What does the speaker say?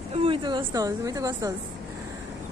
Muito gostoso, muito gostoso.